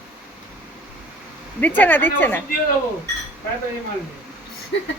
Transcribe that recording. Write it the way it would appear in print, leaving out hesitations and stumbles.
দিচ্ছে না, দিচ্ছে না। দিয়ে দেবো তাড়াতাড়ি মারলে।